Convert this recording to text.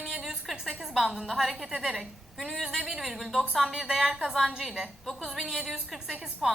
748 bandında hareket ederek günü %1,91 değer kazancı ile 9748 puan.